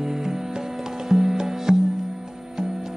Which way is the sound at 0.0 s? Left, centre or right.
Centre.